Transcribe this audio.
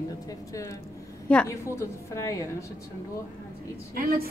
Dat heeft, Ja. Hier voelt het vrijer en als het zo'n doorgaand iets is. En het